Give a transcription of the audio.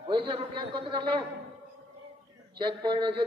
वही जो रुक गया कौन कर लो। चेक पॉइंट है।